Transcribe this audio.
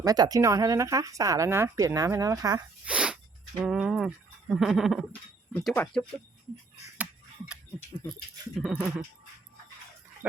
แม่จัดที่นอนให้แล้วนะคะสะอาดแล้วนะ เปลี่ยนน้ำให้แล้วนะคะ จุ๊บก่อนจุ๊บจุ๊บ